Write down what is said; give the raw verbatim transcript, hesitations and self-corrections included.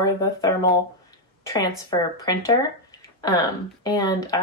The thermal transfer printer. Um, and